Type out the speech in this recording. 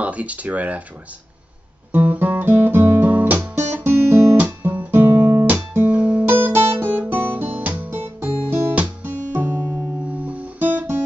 I'll teach it to you right afterwards.